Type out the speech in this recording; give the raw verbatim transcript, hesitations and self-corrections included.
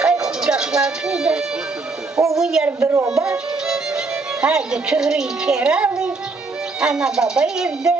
Ay qucaqlaşıydı. Oluyar bir oba. Haydi çığırı içeri alayım. Ana baba evde.